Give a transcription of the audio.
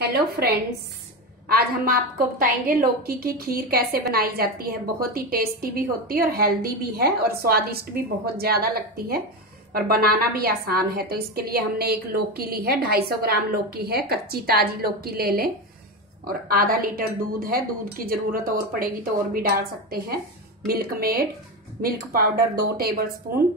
Hello friends, आज हम आपको बताएंगे लौकी की खीर कैसे बनाई जाती है। बहुत ही टेस्टी भी होती है और हेल्दी भी है और स्वादिष्ट भी बहुत ज़्यादा लगती है और बनाना भी आसान है। तो इसके लिए हमने एक लौकी ली है, 250 ग्राम लौकी है, कच्ची ताज़ी लौकी ले लें और आधा लीटर दूध है। दूध की ज़रूरत और पड़ेगी तो और भी डाल सकते हैं। Milk made, milk powder 2 tablespoon.